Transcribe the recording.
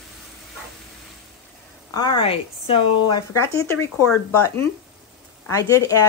All right, so I forgot to hit the record button. I did add